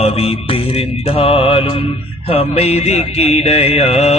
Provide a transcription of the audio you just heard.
பிரிந்தாலும் அமைதி கிடையாது.